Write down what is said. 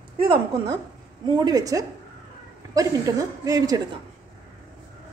ഇത് നമുക്കൊന്ന് മൂടി വെച്ച് ഒരു മിനിറ്റ് ഒന്ന് വേവിച്ചെടുക്കാം.